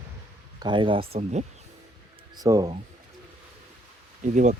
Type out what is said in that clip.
కాయ కాస్తుంది. సో ఇది ఒక